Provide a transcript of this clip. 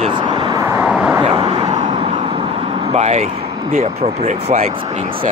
Is, you know, by the appropriate flags being set.